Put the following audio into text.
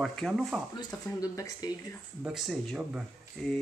Qualche anno fa. Lui sta facendo il backstage. Backstage, vabbè. E